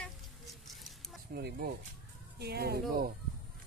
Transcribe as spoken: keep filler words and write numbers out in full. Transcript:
Sepuluh ribu. Iya. Sepuluh ribu.